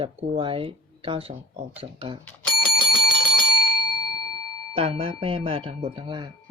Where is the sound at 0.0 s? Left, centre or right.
Centre.